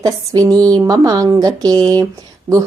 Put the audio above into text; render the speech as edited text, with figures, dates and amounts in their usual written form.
तस्विनी ममाङ्गके।